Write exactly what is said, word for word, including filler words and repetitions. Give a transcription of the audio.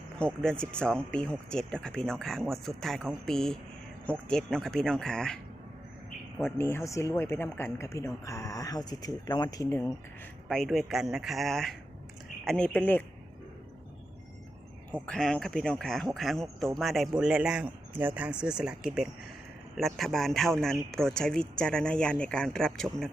หกเดือน สิบสอง ปี หกสิบเจ็ดนะคะพี่น้องค่ะงวดสุดท้ายของปี หกสิบเจ็ดเนาะค่ะพี่น้องค่ะ งวดนี้เฮาสิรวยไปนำกันค่ะพี่น้องค่ะเฮาสิถือรางวัลที่หนึ่งไปด้วยกันนะคะ อันนี้เป็นเลข หกหางค่ะพี่น้องค่ะหกหางหกโตมาได้บนและล่างแนวทางซื้อสลากกินแบ่ง รัฐบาลเท่านั้น โปรดใช้วิจารณญาณในการรับชมนะ